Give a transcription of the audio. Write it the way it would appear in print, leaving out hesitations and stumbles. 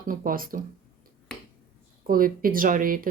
Пасту, коли піджарюєте.